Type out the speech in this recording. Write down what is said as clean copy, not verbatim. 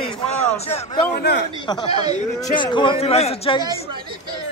Don't ruin these J's. It's cool if he rides the J's.